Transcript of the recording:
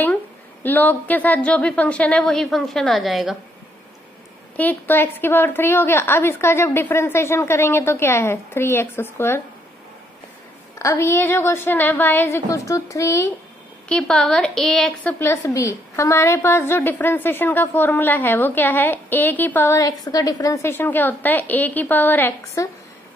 Log के साथ जो भी फंक्शन है वही फंक्शन आ जाएगा। ठीक, तो x की पावर 3 हो गया। अब इसका जब डिफ्रेंसिएशन करेंगे तो क्या है, 3x square. अब ये जो क्वेश्चन है y is equal to 3 की power ax plus b, हमारे पास जो डिफ्रेंसिएशन का फॉर्मूला है वो क्या है, a की पावर x का डिफ्रेंसिएशन क्या होता है, a की पावर x।